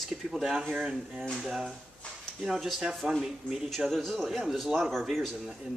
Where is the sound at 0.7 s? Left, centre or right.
Centre.